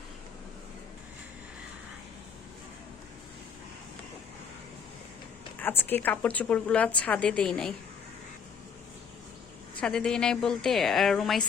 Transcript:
আজকে কাপড় চোপড়গুলো ছাদে দেই নাই, ছাদে দেই নাই বলতে রুমাইসা।